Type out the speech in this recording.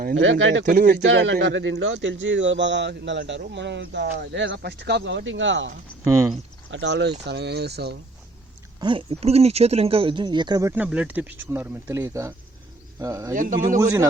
ఎందుకంటే తెలుగు వ్యక్తి కాబట్టి. అంటారు దీంట్లో తెలిసి బాగా ఉండాలంటారు. మనం లేదా ఫస్ట్ కాపు కాబట్టి ఇంకా అట్లా ఆలోచిస్తాను. ఏం చేస్తావు? ఇప్పుడు నీ చేతులు ఇంకా ఎక్కడ పెట్టినా బ్లడ్ తెప్పించుకున్నారు మీరు తెలియక. ఇది ఊజిన.